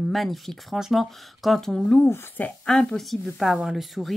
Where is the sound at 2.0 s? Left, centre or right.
Left.